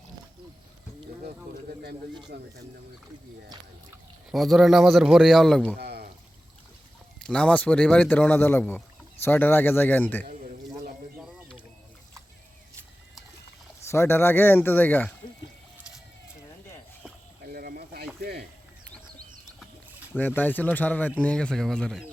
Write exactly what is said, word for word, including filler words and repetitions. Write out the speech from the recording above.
ফজরের নামাজের পরে যাওয়ার লাগবো, নামাজ পড়ে বাড়িতে রওনা দেওয়া লাগবো। ছয়টার আগে জায়গা আনতে, ছয়টার আগে আনতে জায়গা। তাই ছিল সারা রাত নিয়ে গেছে গা বাজারে।